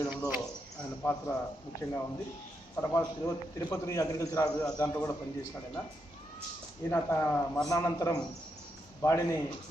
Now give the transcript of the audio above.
చేయడంలో ఆయన పాత్ర ముఖ్యంగా ఉంది. తర్వాత తిరుపతి అగ్రికల్చర్ దాంట్లో కూడా పనిచేసినాడు ఆయన. ఈయన తన మరణానంతరం బాడీని.